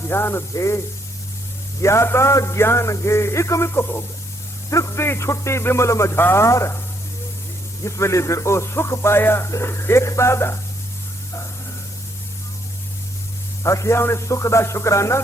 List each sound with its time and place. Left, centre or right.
0.0 s speech: left
1.8 s a man's voice: left
6.4 s speech: left
7.9 s a man's voice: left
13.6 s speech: left